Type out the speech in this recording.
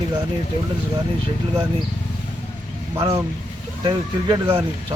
కానీ, table tennis కానీ, shuttle కానీ, మనం క్రికెట్ కానీ.